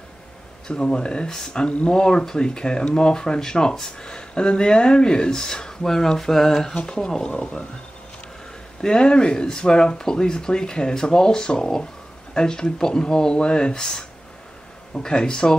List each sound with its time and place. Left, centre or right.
0.7 s speech: left
1.7 s speech: left
2.0 s speech: centre
6.7 s speech: left
8.8 s speech: left